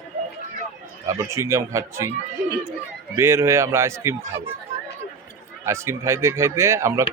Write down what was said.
তারপর চুইংগাম খাচ্ছি। বের হয়ে আমরা আইসক্রিম খাবো। আইসক্রিম খাইতে খাইতে আমরা।